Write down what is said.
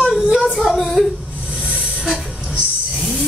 Yes, honey. See?